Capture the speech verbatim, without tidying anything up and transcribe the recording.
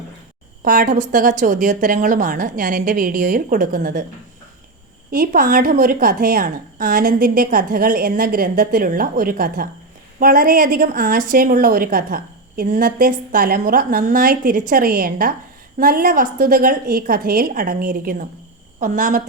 പാഠപുസ്തക ചോദ്യോത്തരങ്ങളുമാണ് ഞാൻ എന്റെ വീഡിയോയിൽ കൊടുക്കുന്നത്. ഈ പാഠം ഒരു കഥയാണ്. ആനന്ദിന്റെ കഥകൾ എന്ന ഗ്രന്ഥത്തിലുള്ള ഒരു കഥ. വളരെയധികം ആശയമുള്ള ഒരു കഥ. ഇന്നത്തെ തലമുറ നന്നായി തിരിച്ചറിയേണ്ട നല്ല വസ്തുതകൾ ഈ കഥയിൽ അടങ്ങിയിരിക്കുന്നു. ഒന്നാമത്തെ.